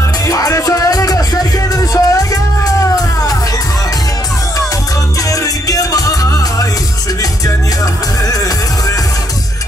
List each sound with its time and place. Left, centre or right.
0.3 s music: left
5.3 s music: left